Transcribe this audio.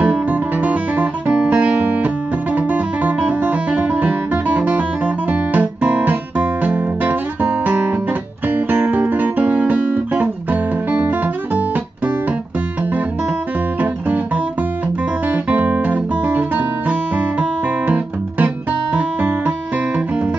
(no speech)